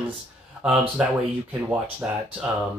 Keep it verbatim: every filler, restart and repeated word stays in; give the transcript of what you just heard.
Um, so that way you can watch that um,